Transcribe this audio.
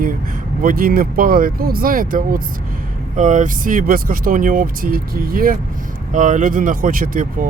Водій не палить. Ну, от знаєте, от всі безкоштовні опції, які є, людина хоче, типу,